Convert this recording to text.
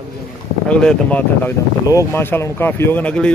اگلے دماغ تے لگ جان۔ تے لوک ماشاءاللہ ہن کافی ہو گئے نے۔ اگلی۔